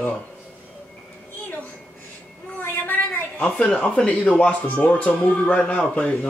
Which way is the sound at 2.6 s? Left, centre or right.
Left.